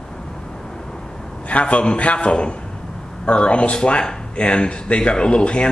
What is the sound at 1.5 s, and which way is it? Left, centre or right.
A man's voice, left.